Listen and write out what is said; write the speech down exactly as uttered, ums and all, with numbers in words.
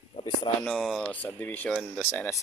Capistrano Subdivision, Lucena.